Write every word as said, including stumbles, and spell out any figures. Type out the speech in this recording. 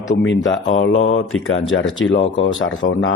Tumindak ala diganjar cilaka sarta.